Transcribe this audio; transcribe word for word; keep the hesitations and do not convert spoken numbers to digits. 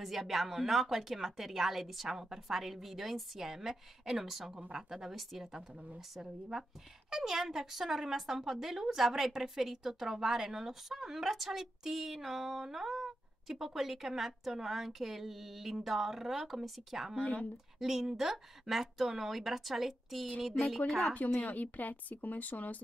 Così abbiamo, no, qualche materiale, diciamo, per fare il video insieme, e non mi sono comprata da vestire, tanto non me ne serviva. E niente, sono rimasta un po' delusa, avrei preferito trovare, non lo so, un braccialettino, no? Tipo quelli che mettono anche Lindor, come si chiamano? Lind. Lind, mettono i braccialettini Ma quelli là più o meno delicati. i prezzi come sono?